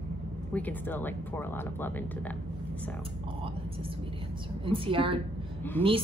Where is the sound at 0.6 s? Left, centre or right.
Centre.